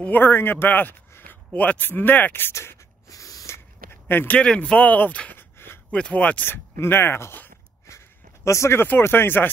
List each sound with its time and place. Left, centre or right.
0.0 s a man's voice: left
3.1 s a sound: left
3.4 s walk: left
4.4 s speech: centre
5.3 s a sound: left
5.9 s speech: centre
6.4 s speech: left
9.1 s speech: left